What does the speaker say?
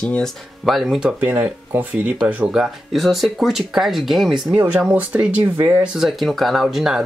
Vale muito a pena conferir para jogar. E se você curte card games, meu, já mostrei diversos aqui no canal de Naruto.